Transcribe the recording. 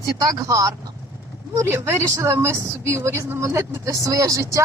Так гарно. Ну, вирішили ми собі урізноманітнити своє життя.